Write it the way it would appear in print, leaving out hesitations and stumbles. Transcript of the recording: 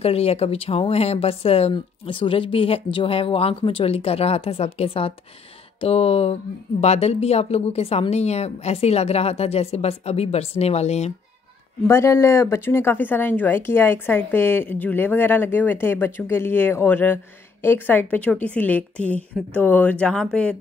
निकल रही है, कभी छाँव है। बस सूरज भी है जो है वो आंख मचोली कर रहा था सबके साथ। तो बादल भी आप लोगों के सामने ही है, ऐसे ही लग रहा था जैसे बस अभी बरसने वाले हैं। बहरहाल बच्चों ने काफ़ी सारा एंजॉय किया। एक साइड पे झूले वगैरह लगे हुए थे बच्चों के लिए और एक साइड पे छोटी सी लेक थी, तो जहाँ पे।